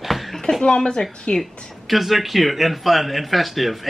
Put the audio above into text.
Because llamas are cute. Because they're cute and fun and festive.